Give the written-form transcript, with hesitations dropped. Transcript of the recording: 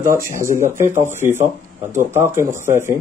هذا شي حاجة اللي رقيقه وخفيفة، هادو رقاقين وخفافين.